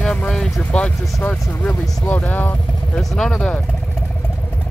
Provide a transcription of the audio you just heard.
Range, your bike just starts to really slow down. There's none of that.